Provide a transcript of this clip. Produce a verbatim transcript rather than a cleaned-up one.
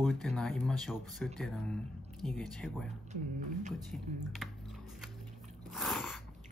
더울 때나 입맛이 없을 때는 이게 최고야. 음. 그치? 음.